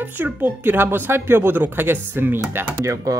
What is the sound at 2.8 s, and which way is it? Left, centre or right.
Speech, right.